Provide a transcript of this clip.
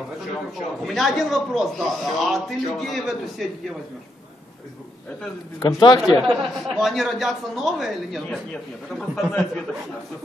У меня один вопрос, да. А ты людей в эту сеть где возьмешь? ВКонтакте? Ну они родятся новые или нет? Нет, нет, нет, это просто одна из веток.